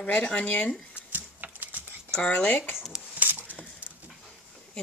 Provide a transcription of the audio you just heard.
Red onion, garlic,